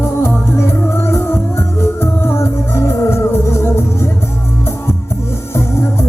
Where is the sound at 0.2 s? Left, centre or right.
Left.